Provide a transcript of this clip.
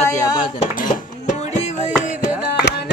முடிவு இதுதான்.